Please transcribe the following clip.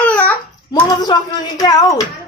मोमो त सक्यो नि क्या हौ।